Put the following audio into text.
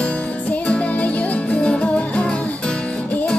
死んでゆくのは。